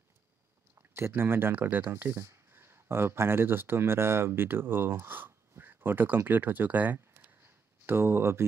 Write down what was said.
तो इतना मैं डन कर देता हूँ, ठीक है। और फाइनली दोस्तों मेरा video photo complete हो चुका है। तो अभी।